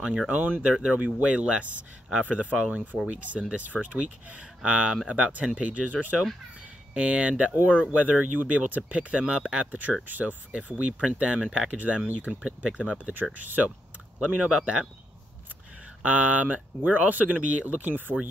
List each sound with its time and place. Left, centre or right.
0.3 s speech: right
9.2 s speech: centre
9.7 s speech: right; by 11.7 s centre
11.7 s speech: right
12.4 s speech: centre
13.1 s speech: right
16.0 s speech: right